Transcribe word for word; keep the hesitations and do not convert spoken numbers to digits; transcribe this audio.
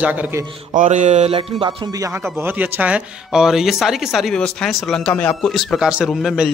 जा करके। और लैट्रिन बाथरूम भी यहाँ का बहुत ही अच्छा है। और ये सारी की सारी व्यवस्थाएं श्रीलंका में आपको इस प्रकार से रूम में मिल।